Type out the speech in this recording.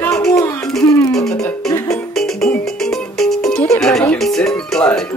Got one. Get it, buddy. You can sit and play.